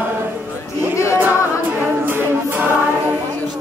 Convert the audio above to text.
Die Gedanken sind frei.